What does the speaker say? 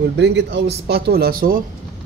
We'll bring it our spatula. So.